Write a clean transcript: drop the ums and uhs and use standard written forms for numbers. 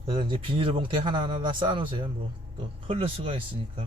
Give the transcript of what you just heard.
그래서 이제 비닐봉투에 하나하나 다 싸놓으세요. 뭐 또 흘릴 수가 있으니까.